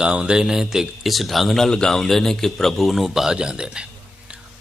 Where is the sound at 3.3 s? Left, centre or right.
Centre.